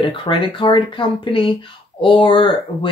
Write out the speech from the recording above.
A credit card company or